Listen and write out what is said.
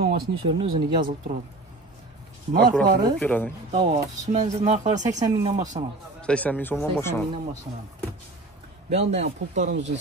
Mashinani o'zini yozilib turadi. Narxlari Ko'radi. Davo, shu manzil narxlari 80 mingdan boshlanadi. 80 ming so'mdan boshlanadi. 80 mingdan boshlanadi. Bu yoqda ham pultlarimiz uchun.